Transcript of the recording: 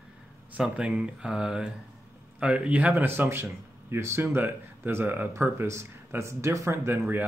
something, you have an assumption. You assume that there's a purpose that's different than reality.